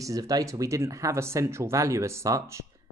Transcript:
Of data. We didn't have a central value as such.